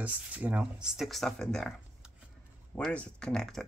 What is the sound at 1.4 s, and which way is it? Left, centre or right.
Speech, centre.